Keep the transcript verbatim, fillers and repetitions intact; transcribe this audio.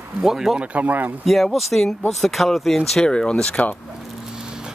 What, what, oh, you want to come round? Yeah, what's the what's the colour of the interior on this car?